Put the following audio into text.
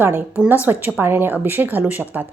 पुन्हा स्वच्छ पाण्याने अभिषेक घालू शकतात.